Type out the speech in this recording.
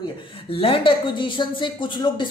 Land acquisition से कुछ लोग।